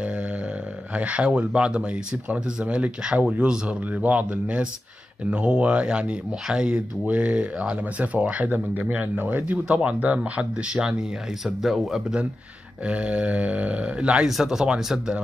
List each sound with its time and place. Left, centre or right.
0.9 s speech: right; by 12.0 s centre
12.8 s speech: centre
14.2 s speech: centre